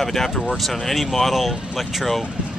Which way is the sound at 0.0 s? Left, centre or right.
Centre.